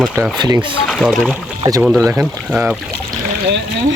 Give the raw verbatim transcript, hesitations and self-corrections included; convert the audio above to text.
একটা ফিলিংস পাওয়া যাবে। এই যে বন্ধুরা দেখেন, আহ,